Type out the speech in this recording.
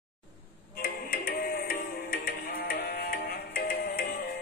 (no speech)